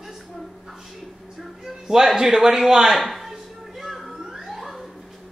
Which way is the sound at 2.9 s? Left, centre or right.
Centre.